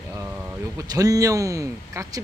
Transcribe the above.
요거 전용 깍지.